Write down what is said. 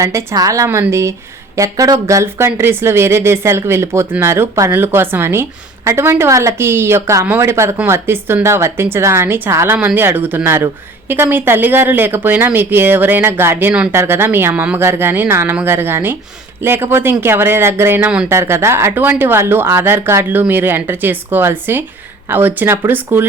అంటే చాలామంది ఎక్కడో గల్ఫ్ కంట్రీస్లో వేరే దేశాలకు వెళ్ళిపోతున్నారు పనుల కోసమని. అటువంటి వాళ్ళకి ఈ యొక్క అమ్మఒడి పథకం వర్తిస్తుందా వర్తించదా అని చాలామంది అడుగుతున్నారు. ఇక మీ తల్లిగారు లేకపోయినా మీకు ఎవరైనా గార్డియన్ ఉంటారు కదా, మీ అమ్మమ్మ గారు కానీ నాన్నమ్మ గారు కానీ లేకపోతే ఇంకెవరి దగ్గరైనా ఉంటారు కదా, అటువంటి వాళ్ళు ఆధార్ కార్డులు మీరు ఎంటర్ చేసుకోవాల్సి వచ్చినప్పుడు స్కూల్.